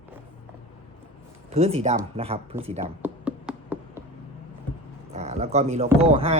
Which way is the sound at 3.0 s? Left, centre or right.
Centre.